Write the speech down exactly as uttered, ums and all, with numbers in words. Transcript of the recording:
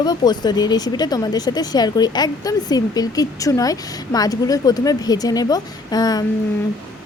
পোস্ত দিয়ে। রেসিপিটা তোমাদের সাথে শেয়ার করি, একদম সিম্পল, কিচ্ছু নয়। মাছগুলো প্রথমে ভেজে নেব।